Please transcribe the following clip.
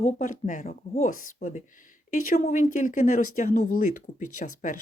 Партнерок. Господи, і чому він тільки не розтягнув литку під час першого?